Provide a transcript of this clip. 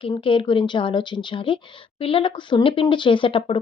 Skin care గురించి ఆలోచించాలి. పిల్లలకు సున్నిపిండి చేసేటప్పుడు.